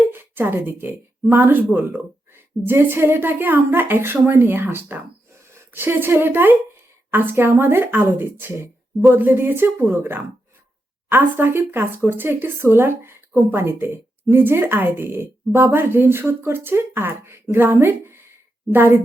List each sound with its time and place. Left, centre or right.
0.1 s speech: right